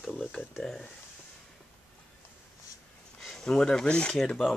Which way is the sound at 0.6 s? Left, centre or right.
Centre.